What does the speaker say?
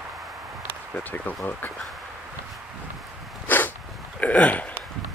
Let's go take a look.